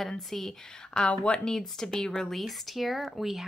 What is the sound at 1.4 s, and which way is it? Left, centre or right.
Speech, centre.